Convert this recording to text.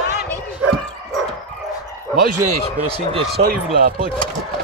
Můžeš, prosím tě, co jí udělá, pojď.